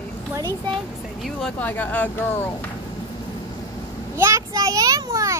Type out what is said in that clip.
What did he say? He said, you look like a girl. Yes, I am one.